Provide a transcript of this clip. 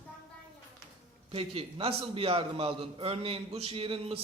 Peki nasıl bir yardım aldın? Örneğin bu şiirin